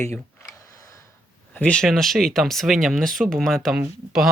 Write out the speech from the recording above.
Вішаю на шию і там свиням несу, бо в мене там погано.